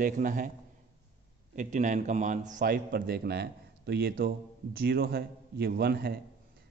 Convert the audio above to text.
देखना है, 89 का मान 5 पर देखना है, तो ये तो 0 है, ये 1 है।